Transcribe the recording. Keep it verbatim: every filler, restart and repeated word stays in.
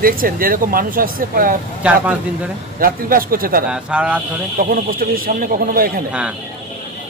দেখছেন যে এরকম মানুষ আসছে চার পাঁচ দিন ধরে রাত্রিবাস করছে তারা, হ্যাঁ, সারা রাত ধরে, কখনো পোস্ট অফিসের সামনে, কখনো বা এখানে। হ্যাঁ।